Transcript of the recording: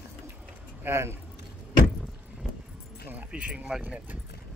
Yan. Mga fishing magnet.